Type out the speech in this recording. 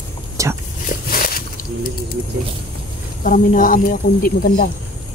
Tsa. Parang may naaamoy ako hindi maganda.